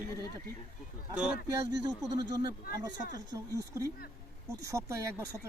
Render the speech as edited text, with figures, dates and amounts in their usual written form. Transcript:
এটা ঠিক। আসলে পেঁয়াজ বীজ উৎপাদনের জন্য আমরা ছত্রাক ইউজ করি, প্রতি সপ্তাহে একবার ছত্রাক।